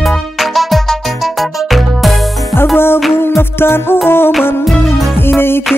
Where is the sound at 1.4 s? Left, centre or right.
Centre.